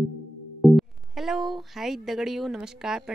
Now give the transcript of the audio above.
Hello, हाय दगड़ियों, नमस्कार।